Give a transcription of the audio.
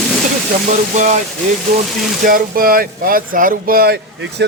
100 रुपये, एक, दोन, तीन, चार रुपये, पाच, 6 रुपये, एकशे.